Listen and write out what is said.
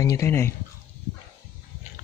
Như thế này.